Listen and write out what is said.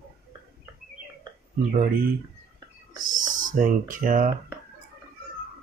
बड़ी संख्या।